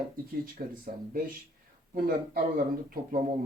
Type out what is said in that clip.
2'yi çıkarırsam 5. Bunların aralarında toplam olması.